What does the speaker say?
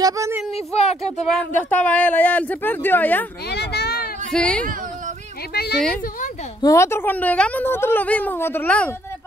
Ya pues ni fue a que ya estaba él allá, él se perdió allá. Él andaba Sí. Él bailando en su mundo. Nosotros cuando llegamos, nosotros lo vimos en otro lado.